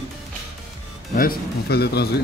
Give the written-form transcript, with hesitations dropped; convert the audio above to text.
Vezi? Un fel de